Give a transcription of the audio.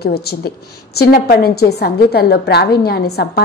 వచ్చింది. చిన్నప్పటి నుంచే సంగీతంలో ప్రావీణ్యాన్ని.